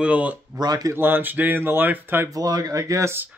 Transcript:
Little rocket launch day in the life type vlog, I guess.